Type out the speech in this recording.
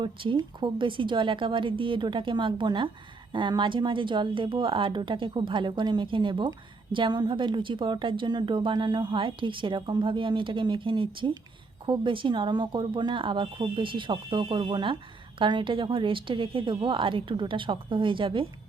করছি। খুব বেশি জল একেবারে দিয়ে ডোটাকে মাখবো না, মাঝে মাঝে জল দেব আর ডোটাকে খুব ভালো করে মেখে নেব। যেমনভাবে লুচি পরোটার জন্য ডো বানানো হয় ঠিক সেরকমভাবেই আমি এটাকে মেখে নিচ্ছি। খুব বেশি নরমও করব না, আবার খুব বেশি শক্তও করব না, কারণ এটা যখন রেস্টে রেখে দেবো আর একটু ডোটা শক্ত হয়ে যাবে।